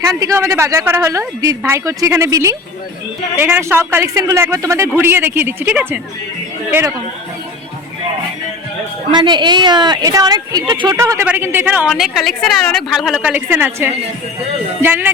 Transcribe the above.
এখান থেকেও আমাদের বাজার করা হলো। ভাই করছে এখানে বিলিং। এখানে সব কালেকশনগুলো একবার তোমাদের ঘুরিয়ে দেখিয়ে দিচ্ছি, ঠিক আছে? এরকম মানে এই এটা অনেক একটু ছোট হতে পারে, কিন্তু এখানে অনেক কালেকশন আর অনেক ভালো ভালো কালেকশন আছে। জানি না।